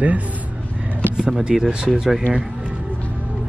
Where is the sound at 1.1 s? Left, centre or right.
Centre.